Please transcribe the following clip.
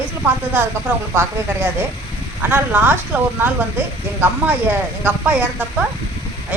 வயசில் பார்த்தது, அதுக்கப்புறம் அவங்கள பார்க்கவே கிடையாது. ஆனால் லாஸ்ட்டில் ஒரு நாள் வந்து எங்கள் அப்பா இறந்தப்ப.